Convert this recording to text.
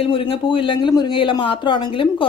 മുരിങ്ങപ്പൂ ഇല്ലെങ്കിൽ മുരിങ്ങയില മാത്രമാണെങ്കിലും.